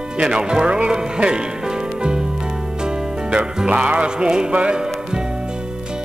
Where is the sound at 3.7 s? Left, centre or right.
Right.